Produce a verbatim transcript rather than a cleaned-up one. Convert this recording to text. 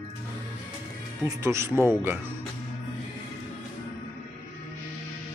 Пустошь Смауга.